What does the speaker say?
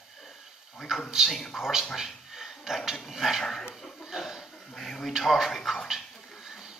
We couldn't sing, of course, but that didn't matter. We thought we could.